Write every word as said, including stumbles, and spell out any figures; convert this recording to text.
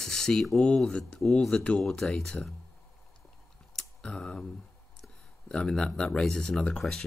To see all the all the door data. Um, I mean, that, that raises another question.